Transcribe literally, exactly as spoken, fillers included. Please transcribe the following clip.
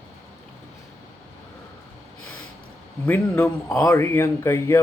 மின்னும் ஆழியங்கைய.